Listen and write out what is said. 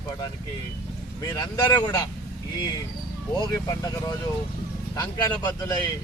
మీరందరూ కూడా ఈ భోగి పండుగ రోజు కంకణబద్దులై.